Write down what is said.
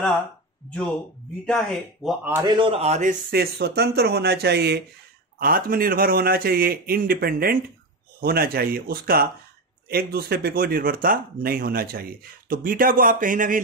जो बीटा है वो RL और RS से स्वतंत्र होना चाहिए, आत्मनिर्भर होना चाहिए, इंडिपेंडेंट होना चाहिए, उसका एक दूसरे पे कोई निर्भरता नहीं होना चाहिए। तो बीटा को आप कहीं ना कहीं।